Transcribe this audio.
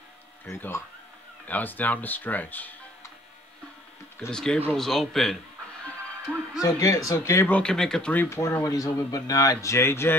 Here we go. Now it's down the stretch. Goodness, Gabriel's open. So Gabriel can make a three-pointer when he's open, but not JJ.